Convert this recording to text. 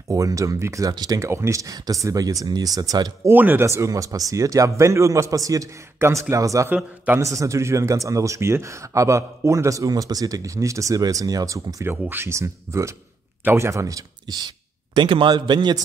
Und wie gesagt, ich denke auch nicht, dass Silber jetzt in nächster Zeit, ohne dass irgendwas passiert, ja, wenn irgendwas passiert, ganz klare Sache, dann ist es natürlich wieder ein ganz anderes Spiel. Aber ohne dass irgendwas passiert, denke ich nicht, dass Silber jetzt in näherer Zukunft wieder hochschießen wird. Glaube ich einfach nicht. Ich denke mal, wenn jetzt